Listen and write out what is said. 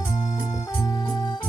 (no speech)